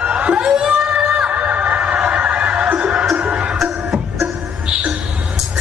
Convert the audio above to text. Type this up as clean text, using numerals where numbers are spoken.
भैया।